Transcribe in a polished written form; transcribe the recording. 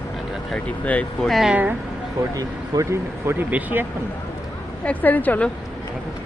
35, 40। হ্যাঁ। 40, 40, 40 বেশি এখন। এক সাইডে চলো।